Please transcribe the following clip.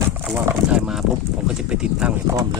เพราะว่าผมได้มาปุ๊บผมก็จะไปติดตั้งให้พร้อมเลย